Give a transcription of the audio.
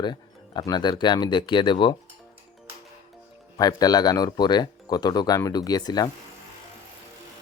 আপনাদেরকে আমি দেখিয়ে দেব পাইপটা লাগানোর পরে কতটুকু আমি ঢুকিয়েছিলাম।